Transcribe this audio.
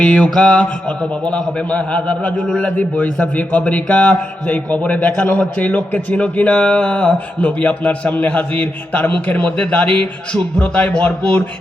অথবা বলা হবে মা হাযার রাজুলুল্লাযী বুইসা ফি কবরিকা, যেই কবরে দেখানো হচ্ছে এই লোককে চিনো কিনা? নবী আপনার সামনে হাজির, তার মুখের মধ্যে দাড়ি শুভ্রতায় ভরপুর।